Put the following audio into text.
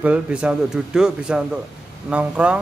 Bisa untuk duduk, bisa untuk nongkrong.